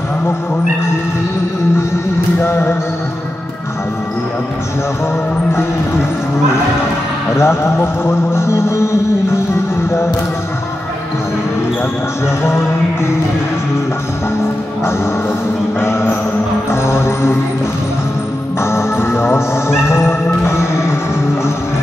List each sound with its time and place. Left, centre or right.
2.4 s music: left
7.3 s music: left
15.8 s music: left
18.6 s music: left